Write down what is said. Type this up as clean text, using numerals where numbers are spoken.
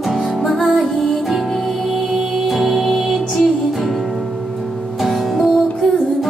毎日に僕の。